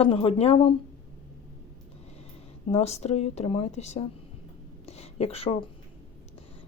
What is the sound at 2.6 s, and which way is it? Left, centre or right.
Speech, left.